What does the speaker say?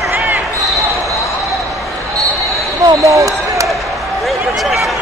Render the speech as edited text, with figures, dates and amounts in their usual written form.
Come on, Mo.